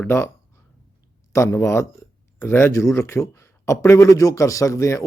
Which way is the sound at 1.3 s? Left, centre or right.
Left.